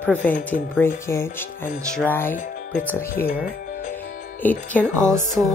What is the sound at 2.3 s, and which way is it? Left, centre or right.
Speech, left.